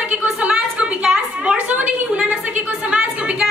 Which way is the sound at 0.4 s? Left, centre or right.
Right.